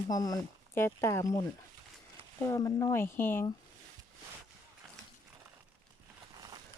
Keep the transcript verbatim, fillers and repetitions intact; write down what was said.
หอมมันแจตาหมุน แต่ว่ามันน้อยแหง